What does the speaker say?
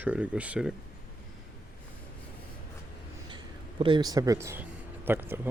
Şöyle göstereyim. Buraya bir sepet taktırdım.